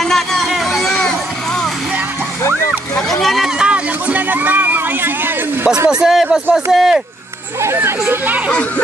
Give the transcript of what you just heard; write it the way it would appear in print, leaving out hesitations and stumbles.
Ako na nata, mga yaya. Paspase, paspase.